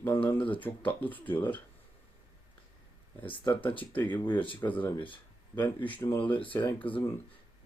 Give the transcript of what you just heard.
İdmanlarında da çok tatlı tutuyorlar. Starttan çıktığı gibi bu yarışı kazanabilir. Ben 3 numaralı Selen kızımın.